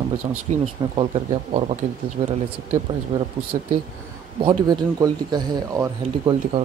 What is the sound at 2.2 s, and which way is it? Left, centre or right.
Speech, right.